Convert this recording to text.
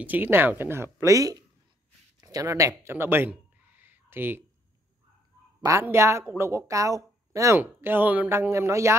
Trí nào cho nó hợp lý, cho nó đẹp, cho nó bền thì bán giá cũng đâu có cao, đúng không? Cái hôm em đăng em nói giá.